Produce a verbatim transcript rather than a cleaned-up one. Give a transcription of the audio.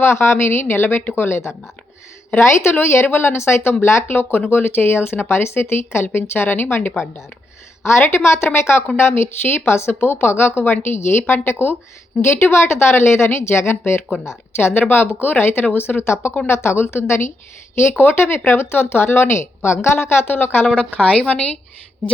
హామీని నిలబెట్టుకోలేదన్నారు. రైతులు ఎరువులను సైతం బ్లాక్లో కొనుగోలు చేయాల్సిన పరిస్థితి కల్పించారని మండిపడ్డారు. అరటి మాత్రమే కాకుండా మిర్చి, పసుపు, పొగాకు వంటి ఏ పంటకు గిట్టుబాటు ధర లేదని జగన్ పేర్కొన్నారు. చంద్రబాబుకు రైతుల ఉసురు తప్పకుండా తగులుతుందని, ఈ కూటమి ప్రభుత్వం త్వరలోనే బంగాళాఖాతంలో కలవడం ఖాయమని.